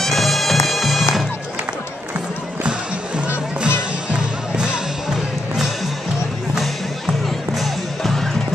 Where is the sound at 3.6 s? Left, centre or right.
Centre.